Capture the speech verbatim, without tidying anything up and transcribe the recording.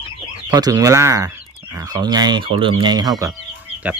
พอถึงเวลาอ่าเขาใหญ่เขาเริ่มใหญ่เขาก็จับ